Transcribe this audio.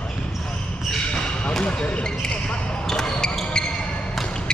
How do you get it?